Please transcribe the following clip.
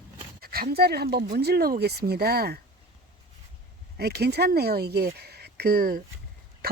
감자를 한번 문질러 보겠습니다. 괜찮네요. 이게 그.